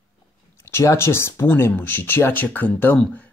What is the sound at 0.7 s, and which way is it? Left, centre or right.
Speech, left.